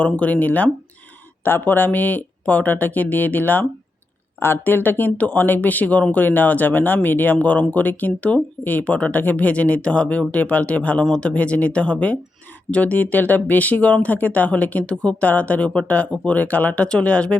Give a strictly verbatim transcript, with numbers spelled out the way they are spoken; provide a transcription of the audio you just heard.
গরম করে নিলাম। তারপর আমি পরোটাটাকে দিয়ে দিলাম। আর তেলটা কিন্তু অনেক বেশি গরম করে নেওয়া যাবে না, মিডিয়াম গরম করে কিন্তু এই পরোটাটাকে ভেজে নিতে হবে, উল্টে পাল্টে ভালো মতো ভেজে নিতে হবে। যদি তেলটা বেশি গরম থাকে তাহলে কিন্তু খুব তাড়াতাড়ি উপরটা উপরে কালারটা চলে আসবে।